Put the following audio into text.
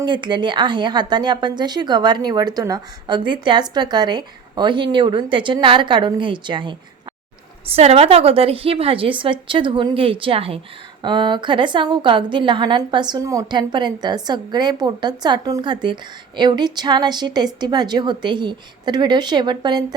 घेतलेली आहे. हाताने आपण जशी गवार निवडतो ना, अगदी त्याच प्रकारे ही निवडून त्याचे नार काढून घ्यायचे आहे. सर्वात अगोदर ही भाजी स्वच्छ धुवून घ्यायची आहे. खरं सांगू का, अगदी लहानांपासून मोठ्यांपर्यंत सगळे पोटच चाटून खातील एवढी छान अशी टेस्टी भाजी होते ही. तर व्हिडिओ शेवटपर्यंत.